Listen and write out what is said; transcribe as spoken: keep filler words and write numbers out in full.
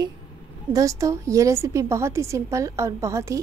दोस्तों, ये रेसिपी बहुत ही सिंपल और बहुत ही।